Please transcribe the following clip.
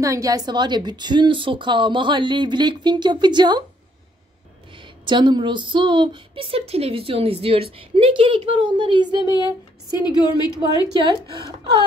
Gelse var ya bütün sokağı, mahalleyi Blackpink yapacağım. Canım Ros'um, biz hep televizyon izliyoruz. Ne gerek var onları izlemeye? Seni görmek varken.